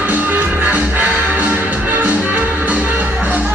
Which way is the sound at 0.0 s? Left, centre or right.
Right.